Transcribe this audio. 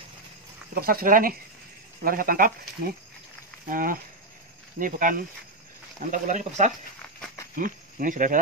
Cukup besar, saudara, nih. Ular yang saya tangkap nih. Nah, ini bukan, mantap, ularnya cukup besar. Ini saudara-saudara.